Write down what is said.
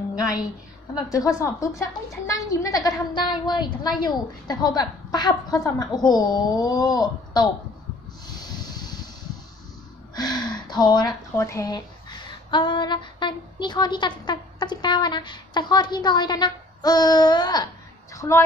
ไงแล้วแบบเจอข้อสอบปุ๊บฉันโอ๊ยฉันนั่งยิ้มนะแต่ก็ทำได้เว้ยทำได้อยู่ แต่พอแบบปั๊บข้อสอบมาโอ้โห ตก ท้อละท้อแท้ เออแล้วนี่ข้อที่99อะนะจะข้อที่100แล้วนะ เออ100